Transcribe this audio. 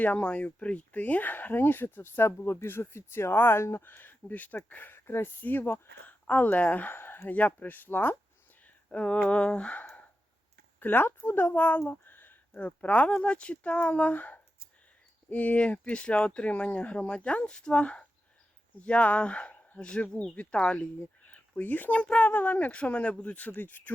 Я маю прийти. Раніше це все було більш офіціально, більш так красиво. Але я прийшла, клятву давала, правила читала. І після отримання громадянства я живу в Італії по їхнім правилам. Якщо мене будуть садити в